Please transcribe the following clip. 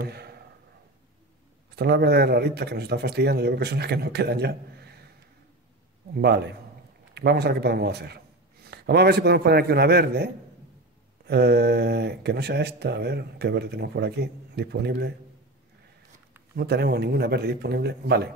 Están las verdes raritas que nos están fastidiando. Yo creo que son las que nos quedan ya. Vale. Vamos a ver qué podemos hacer. Vamos a ver si podemos poner aquí una verde. Que no sea esta. A ver qué verde tenemos por aquí disponible. No tenemos ninguna verde disponible. Vale.